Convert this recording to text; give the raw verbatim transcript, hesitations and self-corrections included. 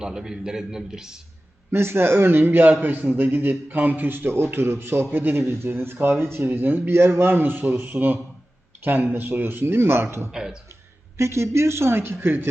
Bunlarla bilgiler edinebiliriz. Mesela örneğin bir arkadaşınızla gidip kampüste oturup sohbet edebileceğiniz, kahve içebileceğiniz bir yer var mı sorusunu kendine soruyorsun, değil mi Bartu? Evet. Peki bir sonraki kriter.